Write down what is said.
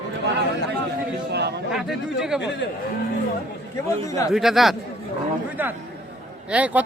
দুইটা দাঁত। এই কত?